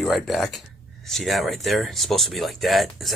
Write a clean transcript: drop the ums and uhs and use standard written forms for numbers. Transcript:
Be right back. See that right there? It's supposed to be like that. Is